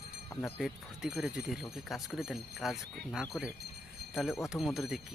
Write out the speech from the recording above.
আপনার পেট ভর্তি করে যদি লোকে কাজ করে দেন, কাজ না করে, তাহলে অত মধ্যে কি?